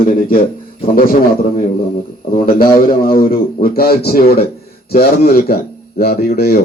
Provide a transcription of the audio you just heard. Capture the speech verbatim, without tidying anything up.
എനിക്ക് സന്തോഷം മാത്രമേ ഉള്ളൂ നമുക്ക്. അതുകൊണ്ട് എല്ലാവരും ആ ഒരു ഉൾക്കാഴ്ചയോടെ ചേർന്ന് നിൽക്കാൻ, ജാതിയുടെയോ.